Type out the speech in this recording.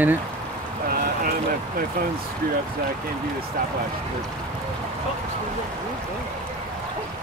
Minute. I don't know, my phone's screwed up, so I can't do the stopwatch.